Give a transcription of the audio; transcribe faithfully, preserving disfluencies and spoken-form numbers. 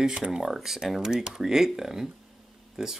Marks and recreate them, this